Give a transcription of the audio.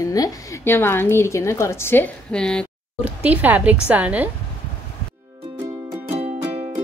നിന്ന് ഞാൻ വാങ്ങിയിരിക്കുന്ന കുറച്ച് കുർത്തി ഫാബ്രിക്സ് ആണ്.